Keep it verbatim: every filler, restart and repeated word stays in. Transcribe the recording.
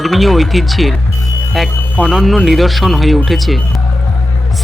ধর্মীয় ঐতিহ্যের এক অনন্য নিদর্শন হয়ে উঠেছে।